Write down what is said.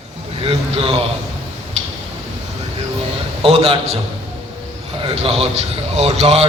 কিন্তু ঔদার্য। এটা হচ্ছে ঔদার্য।